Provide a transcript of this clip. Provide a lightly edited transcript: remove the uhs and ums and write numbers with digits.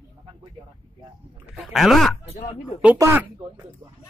Ayo, lompat.